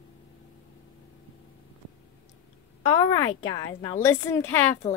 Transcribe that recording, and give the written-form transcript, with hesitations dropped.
Alright guys, now listen carefully.